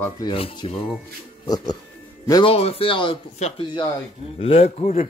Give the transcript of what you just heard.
Rappeler un petit moment. Mais bon, on va faire pour faire plaisir avec vous. Le coup de